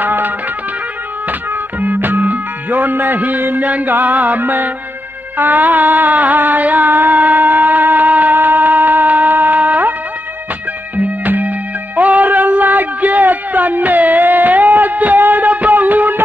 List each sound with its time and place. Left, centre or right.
0.0 s music: right
1.8 s music: right
11.0 s music: right